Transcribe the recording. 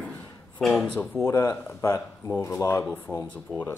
Forms of water, but more reliable forms of water.